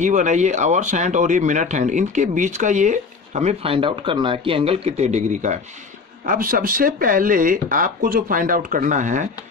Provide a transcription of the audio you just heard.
Given है, ये hours hand और ये मिनट हैंड, इनके बीच का ये हमें फाइंड आउट करना है कि एंगल कितने डिग्री का है। अब सबसे पहले आपको जो फाइंड आउट करना है।